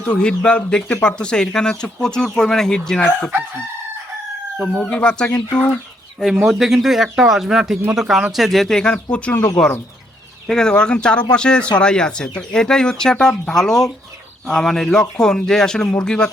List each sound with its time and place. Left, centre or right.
0.0 s speech: centre
4.5 s speech: centre
6.2 s speech: centre; by 9.4 s left
10.4 s speech: centre